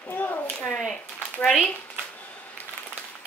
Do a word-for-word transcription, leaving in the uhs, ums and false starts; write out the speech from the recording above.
No. All right, ready?